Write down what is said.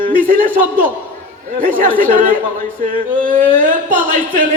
মিছিলের শব্দ ভেসে আসছে কানে। পালাইছে। পালাইছে।